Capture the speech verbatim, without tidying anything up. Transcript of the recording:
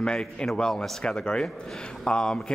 Make in a wellness category. Um, can